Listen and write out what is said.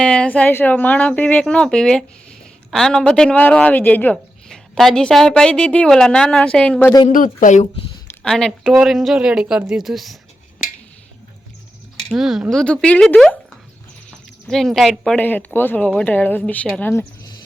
સાઈસ માણા પીવે કે ન પીવે, આનો બધાને વારો આવી જાય. જો તાજી સાહેબ પાઈ દીધી, ઓલા નાના છે એને બધાને દૂધ પાયું, આને ટોરીને જો રેડી કરી દીધું. દૂધ પી લીધું. જઈને ટાઈટ પડે હે, કોથળો વઢાડ્યો બિચારાને.